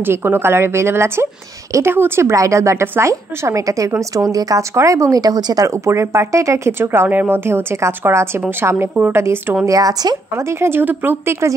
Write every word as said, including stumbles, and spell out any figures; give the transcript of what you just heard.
যে কোনো colour available আছে। এটা হচ্ছে ব্রাইডাল বাটারফ্লাই, সামনে এটাতে এরকম স্টোন দিয়ে কাজ করা এবং এটা হচ্ছে তার উপরের পার্টটা, এটার ক্ষেত্রেও ক্রাউনের মধ্যে হচ্ছে কাজ করা আছে এবং সামনে পুরোটা দিয়ে স্টোন দেওয়া আছে। আমাদের এখানে যেহেতু প্রত্যেকটা।